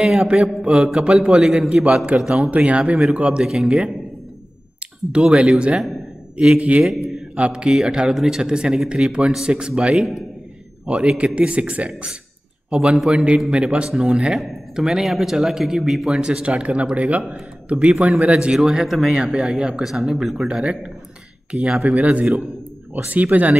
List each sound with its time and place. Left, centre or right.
0.0 s speech: centre
2.5 s speech: centre
5.1 s speech: centre
6.8 s speech: centre
7.3 s a man's voice: centre
16.2 s speech: centre
18.6 s speech: centre
20.6 s speech: centre
22.0 s speech: right